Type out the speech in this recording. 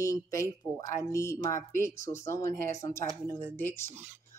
Being faithful. I need my fix. So someone has some type of addiction.